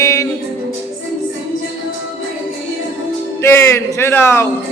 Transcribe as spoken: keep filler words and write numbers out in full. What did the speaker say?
Ten, ছেড়ে দাও।